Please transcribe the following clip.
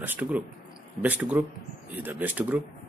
Worst group. Best group is the best group.